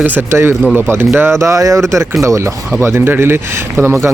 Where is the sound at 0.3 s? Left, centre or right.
Right.